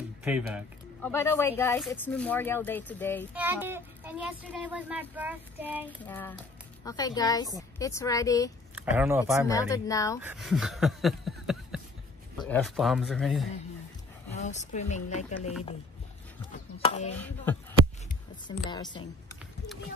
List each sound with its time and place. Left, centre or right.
0.2 s speech: centre
3.3 s speech: centre
5.9 s a woman's voice: centre
8.9 s speech: centre
9.5 s a woman's voice: centre
10.2 s speech: centre
14.3 s speech: left
17.1 s speech: centre